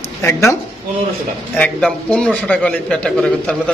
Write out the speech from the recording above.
একদম 1500 টাকা। একদম 1500 টাকা হলে এই পেয়ারটা করে করতে পারবেন।